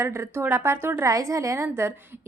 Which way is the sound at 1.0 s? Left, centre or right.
Right.